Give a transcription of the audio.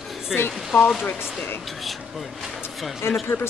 St. Baldrick's Day. And the purpose